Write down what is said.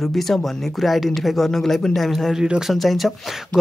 बिचमा भन्ने कुरा आइडेन्टिफाई गर्नको लागि पनि डाइमेन्सनल रिडक्सन चाहिन्छ।